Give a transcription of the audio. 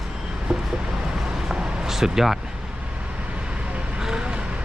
สุดยอด